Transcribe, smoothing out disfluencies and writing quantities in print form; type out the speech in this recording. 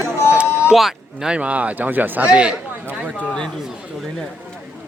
Point 9 ပါကျောင်းဆရာစာပေ။ နောက်ကကျော်လင်းတူကျော်လင်းနဲ့။